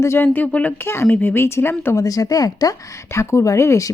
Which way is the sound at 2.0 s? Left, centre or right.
Left.